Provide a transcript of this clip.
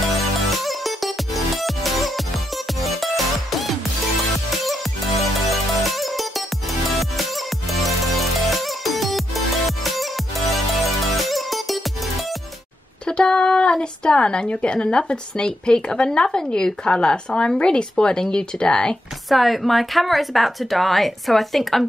Ta-da! And it's done, and you're getting another sneak peek of another new colour, so I'm really spoiling you today. So my camera is about to die, so I think I'm